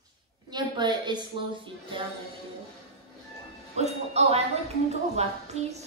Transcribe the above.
Yeah, but it slows you down if you. Which one? Oh, I like. Can we go left, please?